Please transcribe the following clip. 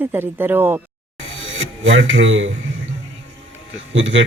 ಉಪಸ್ಥಿತರಿದ್ದರು. ವಾಟ್ರು ಉದ್ಘಾಟನೆ.